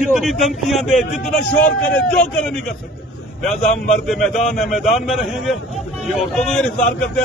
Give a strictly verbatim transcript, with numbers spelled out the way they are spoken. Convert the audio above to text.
जितनी धमकियां दे, जितना शोर करे, जो करे, नहीं कर सकते। लिहाजा हम मर्द मैदान है, मैदान में रहेंगे। ये औरतों को गिरफ्तार करते हैं।